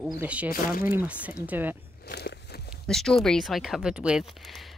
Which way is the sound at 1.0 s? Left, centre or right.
Centre.